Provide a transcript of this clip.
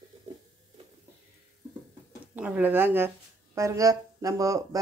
அவ்வளோதாங்க. பாருங்கள், நம்ம.